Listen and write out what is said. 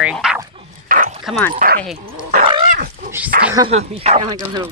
Come on. Hey. Stop. You sound like a little